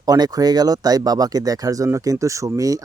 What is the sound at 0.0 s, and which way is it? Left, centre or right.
Speech, right.